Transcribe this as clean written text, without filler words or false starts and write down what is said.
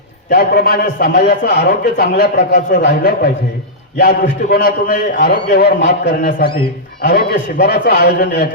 त्याचप्रमाणे समाजाचं आरोग्य चांगल्या प्रकारचं राहिलं पाहिजे, या दृष्टिकोनातूनही आरोग्यावर मात करण्यासाठी आरोग्य शिबिराचं आयोजन या.